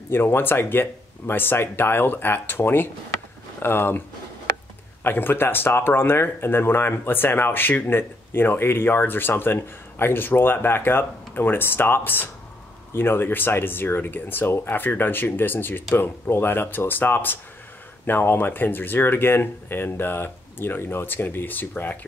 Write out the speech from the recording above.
Once I get my sight dialed at 20, I can put that stopper on there, and then when I'm, let's say I'm out shooting at, 80 yards or something, I can just roll that back up, and when it stops, you know that your sight is zeroed again. So after you're done shooting distance, you just boom, roll that up till it stops. Now all my pins are zeroed again, and you know it's going to be super accurate.